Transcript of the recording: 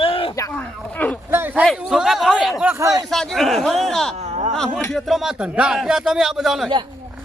એ છોકરા પાહો એકલો ખાવે. સાજી, આ હું ક્ષેત્રમાં ધંધા આપ્યા તમે આ બધાને.